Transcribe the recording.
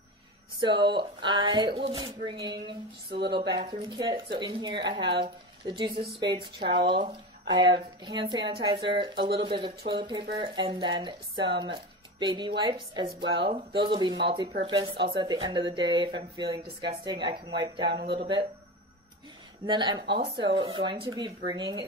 So I will be bringing just a little bathroom kit. So in here I have the Deuce of Spades trowel, I have hand sanitizer, a little bit of toilet paper, and then some baby wipes as well. Those will be multi-purpose. Also at the end of the day, if I'm feeling disgusting, I can wipe down a little bit. And then I'm also going to be bringing